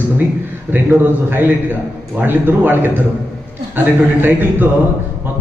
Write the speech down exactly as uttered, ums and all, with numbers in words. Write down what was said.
చేసుకుని రెండో రోజు హైలైట్గా వాళ్ళిద్దరూ వాళ్ళకిద్దరు అనేటువంటి టైటిల్తో.